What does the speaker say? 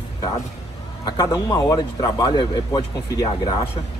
A cada uma hora de trabalho pode conferir a graxa.